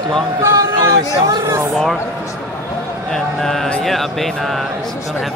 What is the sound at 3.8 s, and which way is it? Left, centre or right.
Speech, centre.